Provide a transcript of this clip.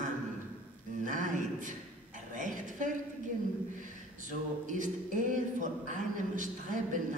Man Neid rechtfertigen, so ist er vor einem Streben.